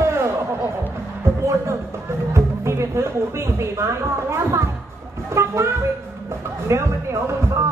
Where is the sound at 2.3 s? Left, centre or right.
Right.